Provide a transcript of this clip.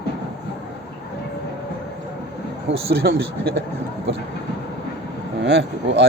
Osuruyormuş. Heh, o.